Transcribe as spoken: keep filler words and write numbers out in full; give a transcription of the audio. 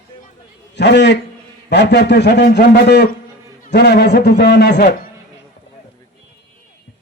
সাবেক ভারপ্রাপ্ত সাধারণ সম্পাদক জনাব আসাদুজ্জামান আসাদ।